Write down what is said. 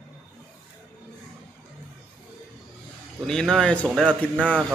ตัวนี้น่าจะส่งได้อาทิตย์หน้าครับ